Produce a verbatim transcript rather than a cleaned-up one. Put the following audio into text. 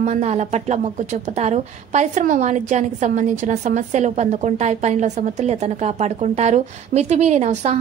సంబంధాల పట్ల మొగ్గు చూపుతారు. పరిశ్రమ వాణిజ్యానికి సంబంధించిన సమస్యలు పొందుకుంటాయి. పనిలో సమతుల్యతను కాపాడుకుంటారు. మితిమీరిన ఉత్సాహం.